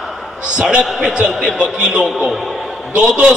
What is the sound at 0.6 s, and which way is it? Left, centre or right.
Speech, centre.